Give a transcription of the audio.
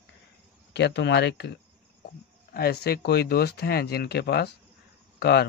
क्या तुम्हारे ऐसे कोई दोस्त हैं जिनके पास कार?